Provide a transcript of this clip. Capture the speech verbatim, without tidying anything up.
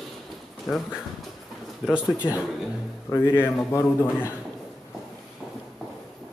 Так, здравствуйте. Проверяем оборудование.